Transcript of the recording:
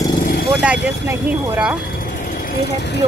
वो डाइजेस्ट नहीं हो रहा। ये है।